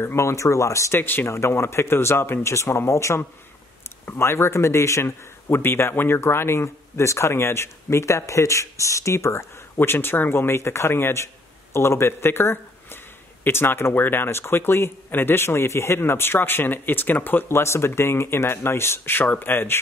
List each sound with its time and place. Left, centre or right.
0.0 s a man's voice: left
0.9 s a man's voice: left
9.8 s speech: left